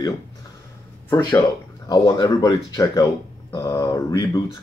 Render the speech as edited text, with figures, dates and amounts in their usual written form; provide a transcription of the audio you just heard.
First shout out, I want everybody to check out Reboot.